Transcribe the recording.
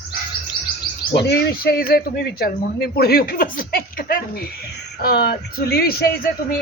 चुलीविषयी जे तुम्ही विचार, म्हणून मी पुढे येऊन बसले, कारण चुलीविषयी जे तुम्ही.